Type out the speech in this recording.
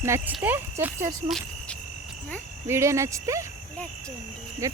నచ్చితే చెప్పు charisma, video నచ్చితే లైక్ చేయండి.